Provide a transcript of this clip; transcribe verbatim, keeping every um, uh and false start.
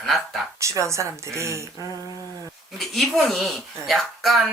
않았다. 주변 사람들이. 음. 근데 이분이 네. 약간.